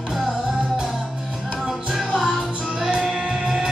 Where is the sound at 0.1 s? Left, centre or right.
Centre.